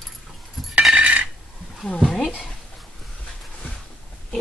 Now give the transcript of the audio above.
All right.